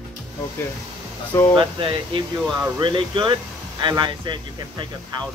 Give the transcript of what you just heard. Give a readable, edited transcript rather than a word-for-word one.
Okay. So, but if you are really good, and like I said, you can take 1,000.